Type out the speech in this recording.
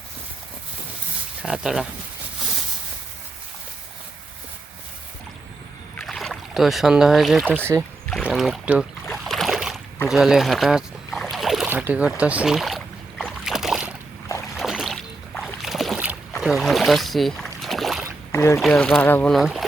খা তোরা। তো সন্ধ্যা হয়ে যাইতেছে, আমি একটু জলে হাঁটাহাঁটি করতেছি। তো ভাবতাছি ভিডিওটি আর বাড়াবো না।